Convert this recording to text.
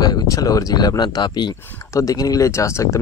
उच्छल और झील अपना तापी, तो देखने के लिए जा सकते।